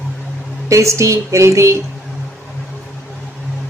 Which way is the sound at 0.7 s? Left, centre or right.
Right.